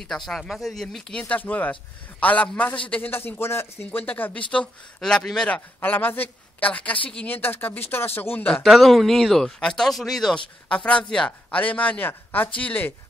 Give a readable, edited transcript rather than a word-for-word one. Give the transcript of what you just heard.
A las más de 10.500 nuevas, a las más de 750 que has visto la primera, a las casi 500 que has visto la segunda. A Estados Unidos. A Estados Unidos, a Francia, a Alemania, a Chile,